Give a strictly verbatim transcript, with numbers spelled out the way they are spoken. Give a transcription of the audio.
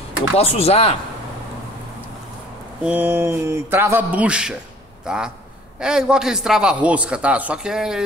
Eu posso usar um trava-bucha, tá? É igual aqueles trava-rosca, tá? Só que é